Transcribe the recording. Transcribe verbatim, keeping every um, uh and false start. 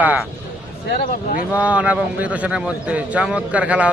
লিমন এবং মীর হোসেনের মধ্যে চমৎকার খেলা।